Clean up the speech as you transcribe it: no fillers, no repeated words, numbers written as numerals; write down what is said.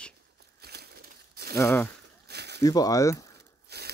Überall.